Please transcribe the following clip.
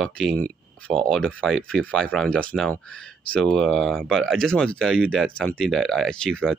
Talking for all the five rounds just now. So, but I just want to tell you that something that I achieved.